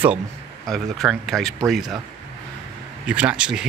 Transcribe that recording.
Thumb over the crankcase breather, you can actually